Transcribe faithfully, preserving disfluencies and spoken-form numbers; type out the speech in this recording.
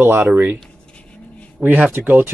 Lottery. We have to go to.